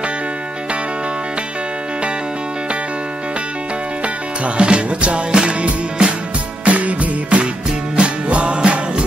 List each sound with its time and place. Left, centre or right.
4.6 s music: right
6.6 s music: right